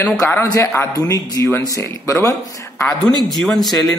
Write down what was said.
એનું કારણ છે આધુનિક જીવનશૈલી, બરોબર? આધુનિક જીવનશૈલી.